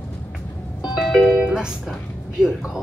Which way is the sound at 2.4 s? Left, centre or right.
Centre.